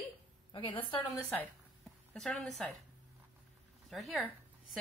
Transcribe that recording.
Okay, let's start on this side. Let's start on this side. Start here.